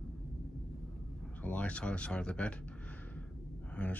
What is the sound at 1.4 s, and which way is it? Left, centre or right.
Speech, centre.